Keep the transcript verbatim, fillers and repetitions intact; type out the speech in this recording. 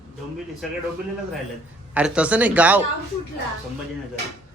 डोंबिवली, सगळे डोंबिवलीलाच राहिले. अरे तसं नाही, गाव. संभाजीनगर.